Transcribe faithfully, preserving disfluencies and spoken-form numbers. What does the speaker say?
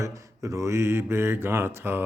রইবে গাঁথা।